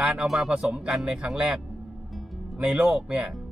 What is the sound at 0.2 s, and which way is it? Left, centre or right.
Speech, centre.